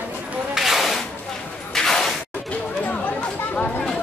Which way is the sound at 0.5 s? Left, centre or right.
Centre.